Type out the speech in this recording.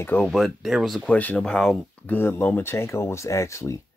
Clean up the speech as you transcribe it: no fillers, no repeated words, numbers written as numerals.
But there was a question of how good Lomachenko was actually.